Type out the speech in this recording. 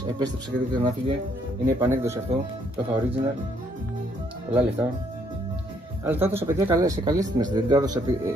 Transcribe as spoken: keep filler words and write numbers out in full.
Επέστρεψε και δεν ξανάφυγε. Είναι επανέκδοση αυτό, το είχα original. Πολλά λεφτά. Αλλά τα έδωσα, παιδιά, καλές, σε καλές τιμές. Δεν τα έδωσα.